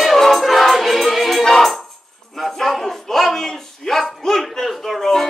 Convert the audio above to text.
Україна. На цьому слові святкуйте здоров'я!